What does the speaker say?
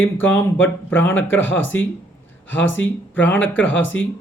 Com but பிராணக்ரஹாசி ஹாசி பிராணக்ரஹாசி.